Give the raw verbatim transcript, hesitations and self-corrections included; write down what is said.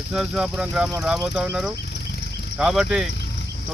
నరసింహాపురం గ్రామం రాబోతూ ఉన్నారు. కాబట్టి.